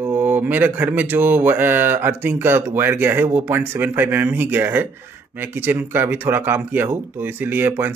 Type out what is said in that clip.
तो मेरे घर में जो अर्थिंग का वायर गया है वो 0.75 mm ही गया है। मैं किचन का भी थोड़ा काम किया हूँ तो इसीलिए.